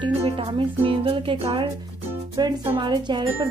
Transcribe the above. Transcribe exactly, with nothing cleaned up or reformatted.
Vitamin, mineral के कारण friends हमारे चेहरे पर।